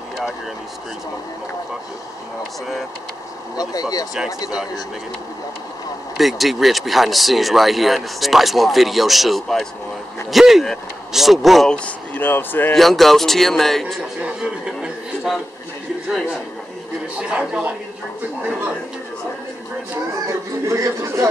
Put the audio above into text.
We out here in these streets, motherfucker. You know what I'm saying? We really fucking gangsters out here, nigga. Big D Rich behind the scenes right here. Spice One video shoot. Spice One, you know yeah. What I'm saying? So Ghost, you know what I'm saying? Young Ghost, TMH. It's time to get a drink, huh?